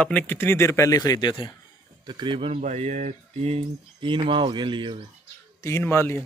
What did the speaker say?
आपने कितनी देर पहले ख़रीदे थे? तकरीबन भाई ये 3 माह हो गए लिए हुए। 3 माह लिए।